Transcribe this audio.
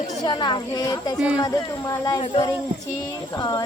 Section आहे, त्याच्यामध्ये तुम्हाला अँकरिंगची.